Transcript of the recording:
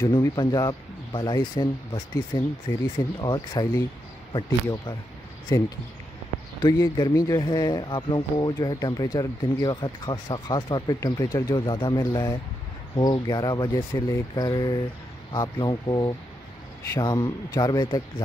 जनूबी पंजाब, बालाई सिंध, वस्ती सिंध, ज़ेरी सिंध और साहिली पट्टी के ऊपर सिंध की। तो ये गर्मी जो है आप लोगों को जो है टेम्परेचर दिन के वक्त ख़ास तौर पे टेम्परेचर जो ज़्यादा मिल रहा है वो 11 बजे से लेकर आप लोगों को शाम 4 बजे तक।